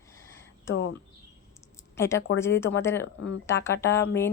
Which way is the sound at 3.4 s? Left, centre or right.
Centre.